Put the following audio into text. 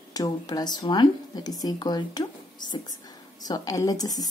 2 plus 1, that is equal to 6. So LHS is